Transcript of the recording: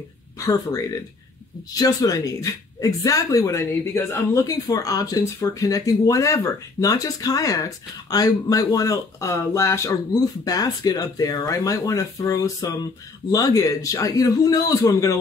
Perforated. Just what I need. Exactly what I need, because I'm looking for options for connecting whatever, not just kayaks. I might want to lash a roof basket up there, or I might want to throw some luggage. You know, who knows what I'm going to